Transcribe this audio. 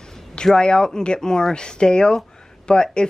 dry out and get more stale. But if